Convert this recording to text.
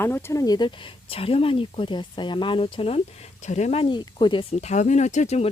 15,000원 얘들 저렴한 입고되었어요. 15,000원 저렴한 입고되었습니다. 다음에는 어쩔 줄.